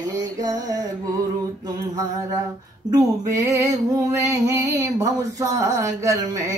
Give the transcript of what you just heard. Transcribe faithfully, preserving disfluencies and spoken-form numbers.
गुरु तुम्हारा। डूबे हुए हैं भवसागर में।